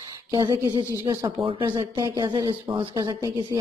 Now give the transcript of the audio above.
कैसे किसी चीज़ को सपोर्ट कर सकते हैं, कैसे रिस्पॉन्स कर सकते हैं किसी।